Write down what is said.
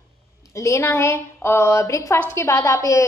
लेना है और ब्रेकफास्ट के बाद आप।